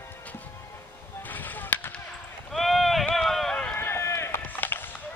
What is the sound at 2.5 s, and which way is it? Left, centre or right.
Clip-clop, centre.